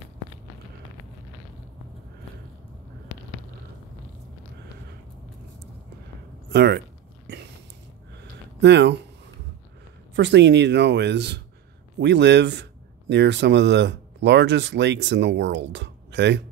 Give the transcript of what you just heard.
All right. Now, first thing you need to know is we live near some of the largest lakes in the world, okay?